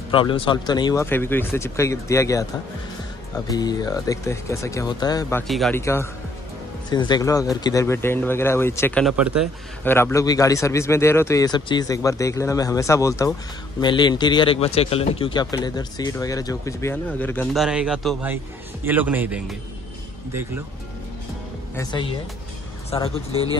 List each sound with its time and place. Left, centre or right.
0.1 s a man's voice: centre
5.5 s a man's voice: centre
9.8 s a man's voice: centre
21.7 s a man's voice: centre